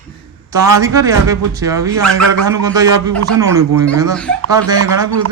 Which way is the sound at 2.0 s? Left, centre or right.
Right.